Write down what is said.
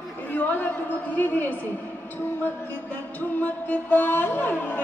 You all have to go धीरे धीरे से। ठुमकदा ठुमकदा।